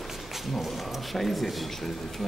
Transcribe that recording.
Nu, la 60. 60.